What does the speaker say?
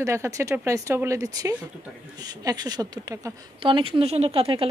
দেখাচ্ছি, এটার প্রাইসটাও বলে দিচ্ছি 170 টাকা। তো অনেক সুন্দর সুন্দর কাঁথার।